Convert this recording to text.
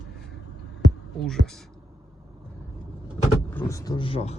Ужас. Просто жах.